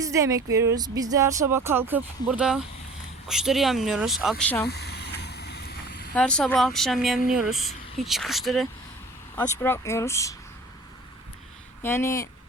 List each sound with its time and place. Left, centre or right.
0.0 s speech: centre
4.6 s vehicle: left
6.1 s speech: centre
11.8 s speech: centre